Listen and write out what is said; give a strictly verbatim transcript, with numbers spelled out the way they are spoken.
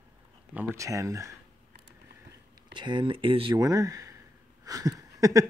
Number ten. ten is your winner.